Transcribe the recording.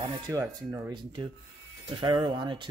Wanted to, I've seen no reason to. If I ever wanted to.